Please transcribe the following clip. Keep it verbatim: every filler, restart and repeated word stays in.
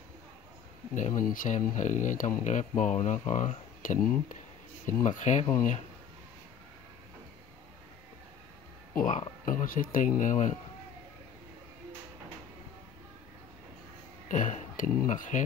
Để mình xem thử trong cái Pebble nó có chỉnh chỉnh mặt khác không nha. Wow, nó có setting nữa các bạn. À, chỉnh mặt khác.